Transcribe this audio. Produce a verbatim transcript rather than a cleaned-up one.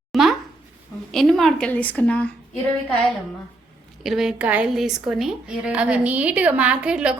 అమ్మా, ఎన్ని మామిడికాయలు తీసుకున్నా? ఇరవై కాయలమ్మా. ఇరవై కాయలు తీసుకొని ఇరవై అవి నీట్గా మార్కెట్లో.